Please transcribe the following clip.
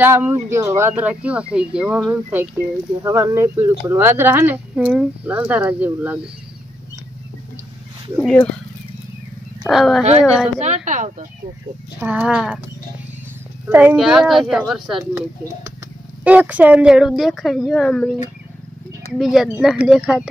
આ મૂકી વાદરા કેવા થઈ ગયા, આમ એમ થાય કે હવા નહીં પીડું પણ વાદરા હે ને અંધારા જેવું લાગે. જો આવા હે વાદળા. સાંટા આવતા કોક. હા, વરસાદ ની એક સાંજેડું દેખાય જો આમ, બીજા ના દેખાતા.